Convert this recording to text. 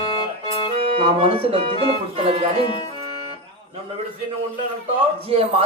నా మనసులో దిగులు పుడుతున్నది కానీ నన్ను విడిచి నువ్వు ఉండలేనంటావు. ఏ.